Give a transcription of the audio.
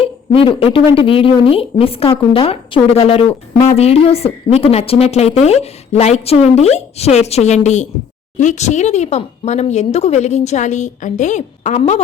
మీరు ఎటువంటి వీడియోని మిస్ కాకుండా చూడగలరు. మా వీడియోస్ మీకు నచ్చినట్లయితే లైక్ చేయండి, షేర్ చేయండి. ఈ క్షీరదీపం మనం ఎందుకు వెలిగించాలి అంటే అమ్మ.